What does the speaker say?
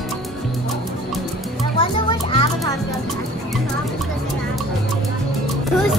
I wonder which avatar I'm gonna be. Probably the same avatar. Who's